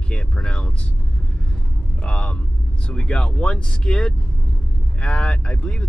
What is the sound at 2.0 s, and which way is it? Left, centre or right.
Speech, left.